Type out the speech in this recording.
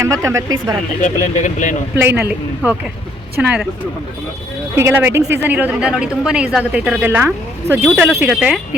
89 piece ಬರುತ್ತೆ. Plane ಬೇಕಂದ್ರೆ plain. ಪ್ಲೈನಲ್ಲಿ, okay, ಚೆನ್ನಾಗಿದೆ. ಈಗೆಲ್ಲ ವೆಡ್ಡಿಂಗ್ ಸೀಸನ್ ಇರೋದ್ರಿಂದ ನೋಡಿ, ತುಂಬಾ ಯೂಸ್ ಆಗುತ್ತೆ ಈ ಥರದ್ದೆಲ್ಲ. ಸೊ ಜೂಟಲ್ಲೂ ಸಿಗುತ್ತೆ.